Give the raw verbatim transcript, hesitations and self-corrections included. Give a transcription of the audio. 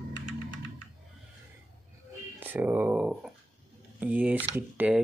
सो, ये इसकी टैब।